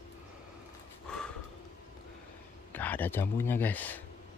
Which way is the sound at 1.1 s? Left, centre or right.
Centre.